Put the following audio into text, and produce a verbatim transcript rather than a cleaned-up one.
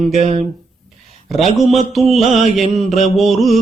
ரகுமத்துல்லா என்ற ஒரு.